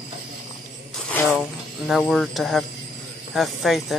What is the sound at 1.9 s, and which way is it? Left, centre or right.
Speech, centre.